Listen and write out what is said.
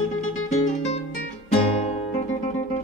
(no speech)